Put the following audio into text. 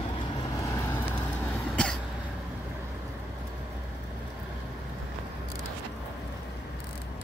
(no speech)